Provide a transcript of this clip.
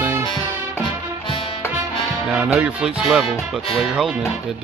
Now I know your flute's level, but the way you're holding it, it